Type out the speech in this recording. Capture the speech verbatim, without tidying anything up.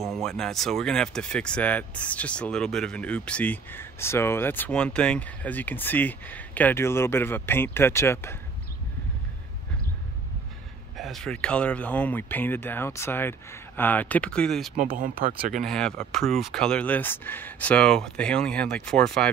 And whatnot. So we're gonna have to fix that. It's just a little bit of an oopsie. So that's one thing. As you can see, gotta do a little bit of a paint touch-up. As for the color of the home, we painted the outside. Uh, typically these mobile home parks are gonna have approved color lists. So they only had like four or five.